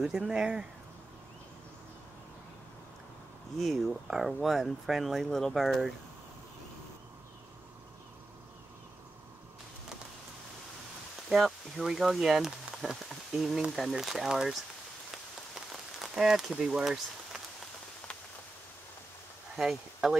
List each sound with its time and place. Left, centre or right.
0.3 s speech: centre
3.5 s speech: centre
11.2 s speech: centre
15.0 s rain on surface: centre
19.5 s speech: centre